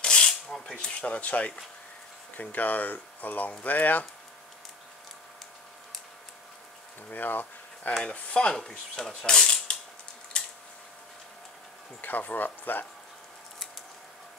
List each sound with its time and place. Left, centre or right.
0.0 s filing: centre
0.7 s speech: left
2.5 s speech: left
7.1 s speech: left
8.0 s speech: left
8.5 s speech: centre
9.1 s speech: centre
9.4 s cutlery: centre
10.3 s a sound: left
12.0 s speech: left